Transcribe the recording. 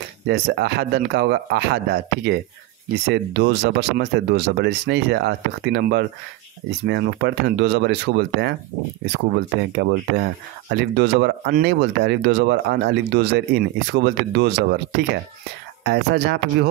जैसे अहदन का होगा अहदा, ठीक है, जिसे दो ज़बर समझते हैं, दो ज़बर इसमें से तख्ती नंबर इसमें हम लोग पढ़ते हैं दो ज़बर, इसको बोलते हैं, इसको बोलते हैं क्या बोलते हैं, अलिफ दो ज़बर अन नहीं बोलते, अलिफ दो ज़बर अन, अलिफ दो ज़र इन, इसको बोलते हैं दो ज़बर, ठीक है। ऐसा जहाँ पे भी हो।